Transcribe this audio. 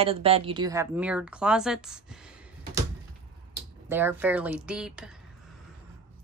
Of the bed, you do have mirrored closets. They are fairly deep.